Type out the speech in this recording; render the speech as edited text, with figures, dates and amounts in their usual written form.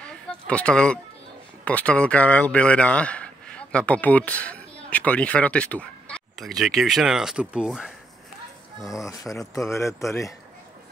Postavil Karel Bylina na popud školních ferotistů. Tak Jackie už je na nástupu. A Ferota vede tady.